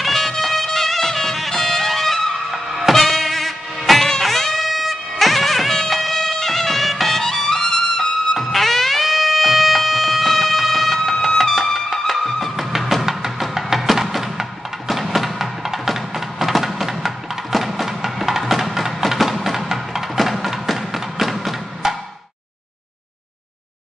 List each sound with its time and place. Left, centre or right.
0.0 s music: centre
7.2 s music: centre
8.4 s music: centre
12.7 s music: centre
21.8 s music: centre